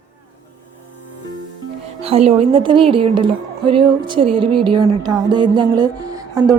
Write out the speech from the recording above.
Hello, ഇന്നത്തെ video ഉണ്ടല്ലോ, ഒരു ചെറിയൊരു വീഡിയോ ആണ് കേട്ടോ. അതായത് ഞങ്ങൾ.